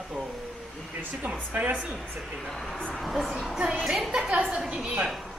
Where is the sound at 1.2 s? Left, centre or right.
Right.